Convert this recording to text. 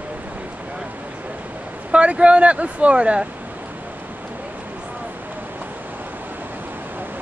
It's part of growing up in Florida.